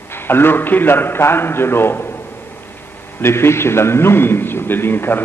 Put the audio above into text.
Allorché l'arcangelo le fece l'annunzio dell'incarnazione.